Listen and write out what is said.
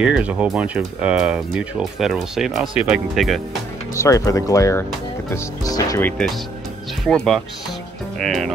Here's a whole bunch of Mutual Federal Save. I'll see if I can take a, sorry for the glare, get this, situate this. It's $4, and